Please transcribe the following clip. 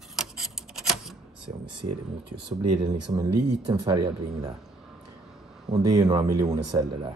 Se om ni ser det motljus, så blir det liksom en liten färgad ring där. Och det är ju några miljoner celler där.